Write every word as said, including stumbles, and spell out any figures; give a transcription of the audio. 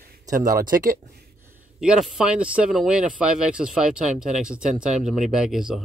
ten dollar ticket. You gotta find the seven to win. A five X is five times, ten X is ten times, the money back is a